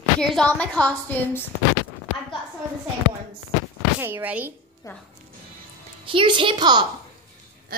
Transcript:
Here's all my costumes. I've got some of the same ones. Okay, you ready? Yeah. Here's hip hop.